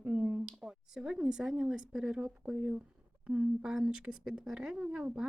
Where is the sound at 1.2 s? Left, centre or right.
Centre.